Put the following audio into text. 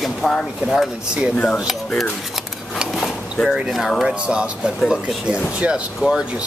Parm, you can hardly see it though. It's buried. It's buried in our red sauce, but look at that, just gorgeous.